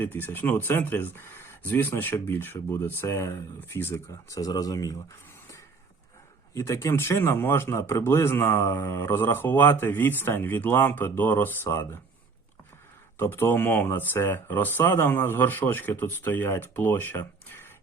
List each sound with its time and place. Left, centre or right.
0.0 s speech: left
3.2 s speech: left
3.6 s speech: left
4.3 s speech: left
6.5 s speech: left
11.7 s speech: left
13.1 s speech: left